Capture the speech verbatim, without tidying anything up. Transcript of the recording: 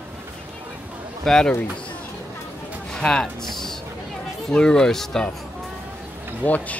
Batteries, hats, fluoro stuff, watch.